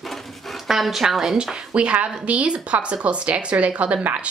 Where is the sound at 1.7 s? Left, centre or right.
Right.